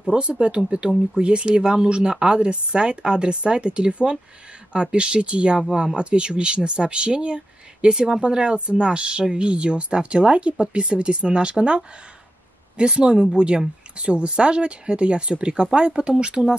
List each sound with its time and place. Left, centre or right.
0.1 s speech: right